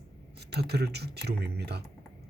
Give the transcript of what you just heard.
스타트를 쭉 뒤로 밉니다.